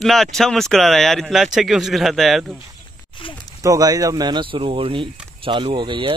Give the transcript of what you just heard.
इतना अच्छा मुस्कुरा रहा है यार, इतना अच्छा क्यों मुस्कुराता है यार तू। तो गाइस अब मेहनत शुरू होनी चालू हो गई है।